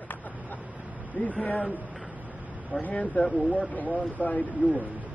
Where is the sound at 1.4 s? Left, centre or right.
Left.